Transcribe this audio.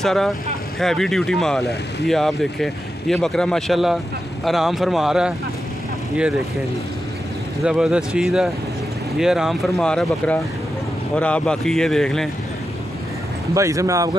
सारा heavy duty माल है। ये आप देखें, ये बकरा माशाल्लाह आराम फरमा रहा है। ये देखें जी, ज़बरदस्त चीज़ है, ये आराम फरमा रहा है बकरा। और आप बाकी ये देख लें, भाई से मैं आपको।